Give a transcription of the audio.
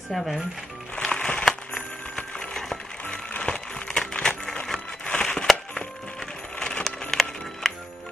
7.